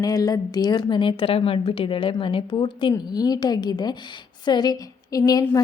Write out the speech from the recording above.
ಎಲ್ಲ ದೇವ್ರ ಮನೆ ಥರ ಮಾಡಿಬಿಟ್ಟಿದ್ದಾಳೆ. ಮನೆ ಪೂರ್ತಿ ನೀಟಾಗಿದೆ. ಸರಿ, ಇನ್ನೇನು.